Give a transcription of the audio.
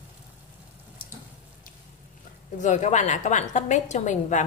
Được rồi các bạn ạ, các bạn tắt bếp cho mình và.